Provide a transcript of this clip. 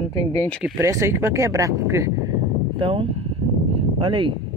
Não tem dente que presta aí que vai quebrar. Porque... Então, olha aí.